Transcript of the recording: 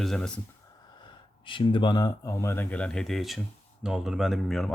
Özlemesin. Şimdi bana Almanya'dan gelen hediye için ne olduğunu ben de bilmiyorum.